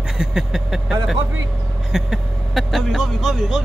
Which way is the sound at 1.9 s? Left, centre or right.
Centre.